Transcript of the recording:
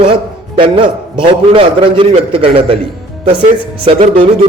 त्यांना भावपूर्ण आदरांजली व्यक्त करण्यात आली. तसेच सदर दोन्ही.